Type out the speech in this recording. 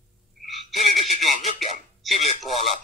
Sur les décisions yëpp am sur les trois là.